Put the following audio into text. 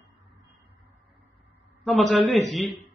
那么在练习。